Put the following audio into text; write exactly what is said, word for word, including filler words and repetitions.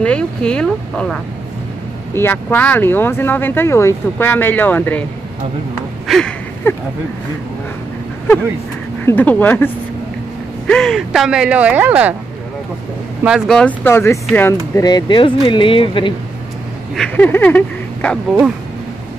Meio quilo, ó lá. E a Qualy, onze e noventa e oito. Qual é a melhor, André? A Vigor. A Vigor. Duas. Duas. Tá melhor ela? Ela é gostosa. Mais gostosa esse André, Deus me livre. Acabou.